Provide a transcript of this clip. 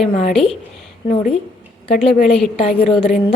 ಮಾಡಿ ನೋಡಿ. ಕಡಲೆಬೇಳೆ ಹಿಟ್ಟಾಗಿರೋದ್ರಿಂದ.